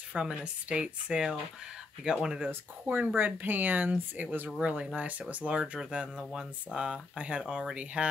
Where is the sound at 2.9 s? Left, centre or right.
Right.